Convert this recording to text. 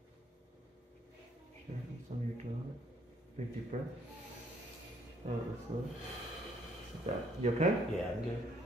Sure, some of your toilet. Big deep breath. Oh, slow. Sit back. You okay? Yeah, I'm good.